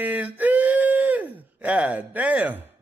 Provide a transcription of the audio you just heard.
Is this? God damn.